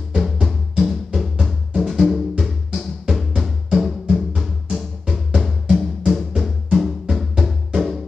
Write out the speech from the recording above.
(no speech)